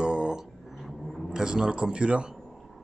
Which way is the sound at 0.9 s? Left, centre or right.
Centre.